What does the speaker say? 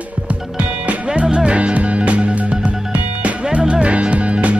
Red alert! Red alert!